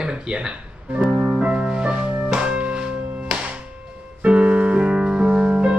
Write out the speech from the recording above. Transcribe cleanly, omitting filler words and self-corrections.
ให้มันเพี้ยนอ่ะ